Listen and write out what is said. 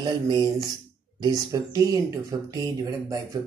Means this 50 into 50 divided by 50.